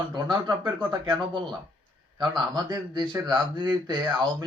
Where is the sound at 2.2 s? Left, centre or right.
Centre.